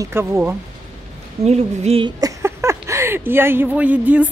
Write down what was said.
Никого, ни любви. Я его единственная.